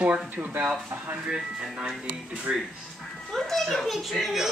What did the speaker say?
Pork to about 190 degrees. Don't take a picture of me.